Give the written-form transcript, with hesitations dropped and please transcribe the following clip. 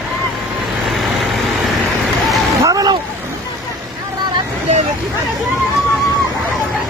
በለው።